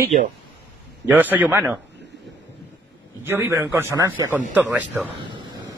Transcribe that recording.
Yo soy humano. Yo vibro en consonancia con todo esto.